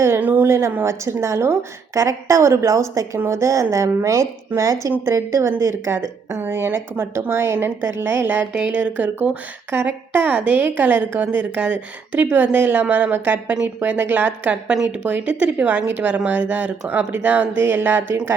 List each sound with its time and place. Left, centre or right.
0.2 s a sound: right
0.4 s a woman's voice: right
3.2 s a woman's voice: right